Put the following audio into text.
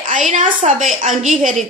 ஐநா சபை அங்கீகரித்தது.